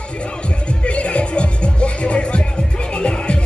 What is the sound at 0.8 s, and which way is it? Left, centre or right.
Music, left.